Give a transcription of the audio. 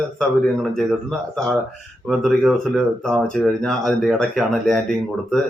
സൗകര്യങ്ങളും ചെയ്തിട്ടുണ്ട്. ട്രീ ഹൗസിൽ താമസിച്ച് കഴിഞ്ഞാൽ അതിന്റെ ഇടയ്ക്കാണ് ലാൻഡിങ് കൊടുത്ത്.